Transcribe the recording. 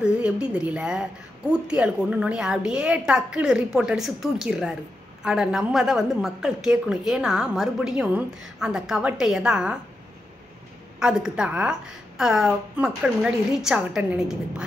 எப்படின்னு தெரியல, கூத்தியாளுக்கு ஒன்றுனோடனே அப்படியே டக்குன்னு ரிப்போர்ட் அடித்து தூக்கிடுறாரு. ஆனால் நம்ம தான் வந்து மக்கள் கேட்கணும். ஏன்னா மறுபடியும் அந்த கவட்டையை தான் அதுக்கு தான் மக்கள் முன்னாடி ரீச் ஆகட்டும்னு நினைக்குது.